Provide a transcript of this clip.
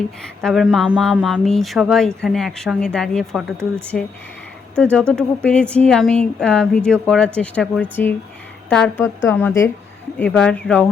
তারপর মামা মামি সবাই এখানে একসঙ্গে দাঁড়িয়ে ফটো তুলছে। তো যতটুকু পেরেছি আমি ভিডিও করার চেষ্টা করেছি। তারপর তো আমাদের এবার রওনা।